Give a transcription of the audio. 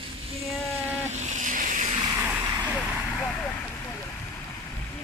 今天这个我这个可就过去了。